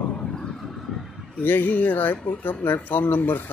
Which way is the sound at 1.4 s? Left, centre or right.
Left.